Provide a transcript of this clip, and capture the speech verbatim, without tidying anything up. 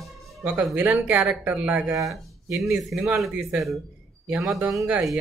ఒక villain character లాగా ఎన్ని సినిమాలు తీశారు. యమదొంగ.